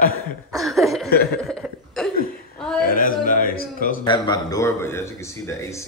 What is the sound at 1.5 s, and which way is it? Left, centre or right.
Cough, centre.